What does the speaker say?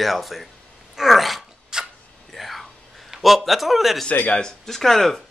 Healthy. Yeah. Well, that's all I really had to say, guys. Just kind of